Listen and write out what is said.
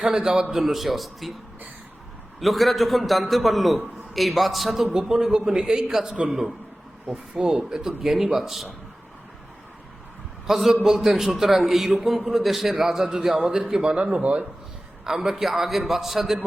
সেখানে যাওয়ার জন্য সে অস্থির। লোকেরা যখন জানতে পারলো এই বাদশাহ তো গোপনে গোপনে এই কাজ করলো, ওফো, এ তো জ্ঞানী বাদশাহ। হযরত বলতেন, সুতরাং এইরকম কোন দেশের রাজা যদি আমাদেরকে বানানো হয়, আমরা কি আগের বাদশাদের